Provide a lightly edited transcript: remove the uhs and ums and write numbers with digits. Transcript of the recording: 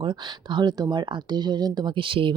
করো, তাহলে তোমার আত্মীয় স্বজন তোমাকে সেই।